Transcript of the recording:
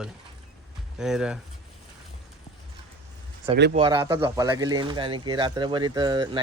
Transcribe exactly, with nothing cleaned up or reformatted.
नाही रे. सगळी पोरं आता झोपायला गेली कारण की रात्रभर इथं.